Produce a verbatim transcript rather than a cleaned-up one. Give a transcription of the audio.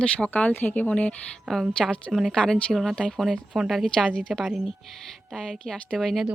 সকাল থেকে ফোনে চার্জ মানে কারেন্ট ছিল না, তাই ফোনে ফোনটা আর কি চার্জ দিতে পারিনি, তাই আর কি আসতে পারি না।